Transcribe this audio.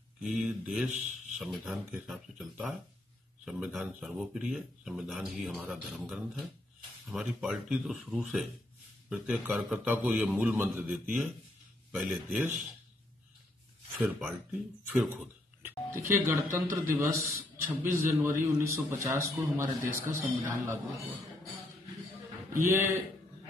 कि देश संविधान के हिसाब से चलता है, संविधान सर्वोपरि है, संविधान ही हमारा धर्म ग्रंथ है। हमारी पार्टी तो शुरू से प्रत्येक कार्यकर्ता को ये मूल मंत्र देती है, पहले देश, फिर पार्टी, फिर खुद। देखिए, गणतंत्र दिवस 26 जनवरी 1950 को हमारे देश का संविधान लागू हुआ। ये।